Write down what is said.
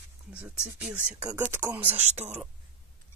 Зацепился коготком за штору.